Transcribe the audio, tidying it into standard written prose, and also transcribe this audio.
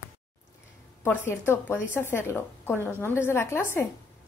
Por cierto, podéis hacerlo con los nombres de la clase.